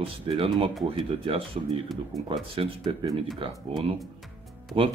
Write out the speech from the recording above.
Considerando uma corrida de aço líquido com 400 ppm de carbono, quanto